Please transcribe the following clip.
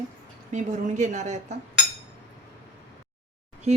मी भरून घेणार आहे आता. ही.